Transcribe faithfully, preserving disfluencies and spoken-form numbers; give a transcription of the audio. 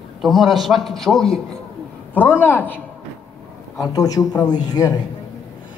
To mora svaki čovjek pronaći, ali to će upravo iz vjere.